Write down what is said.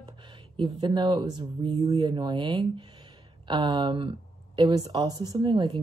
Even though it was really annoying. It was also something like